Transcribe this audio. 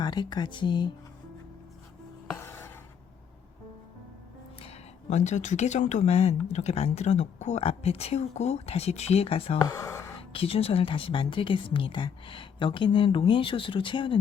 아래까지 먼저 두 개 정도만 이렇게 만들어 놓고 앞에 채우고 다시 뒤에 가서 기준선을 다시 만들겠습니다. 여기는 롱앤숏으로 채우는.